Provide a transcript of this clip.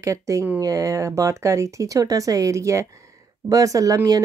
कहते हैं, बात कर रही थी, छोटा सा एरिया है बस। अल्लाह मियाँ।